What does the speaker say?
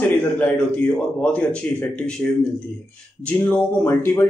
से razor glide होती है और बहुत ही अच्छी इफेक्टिव शेव मिलती है। जिन लोगों को मल्टीपल